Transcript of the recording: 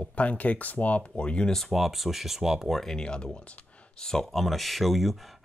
PancakeSwap or Uniswap, SushiSwap, or any other ones. So I'm gonna show you.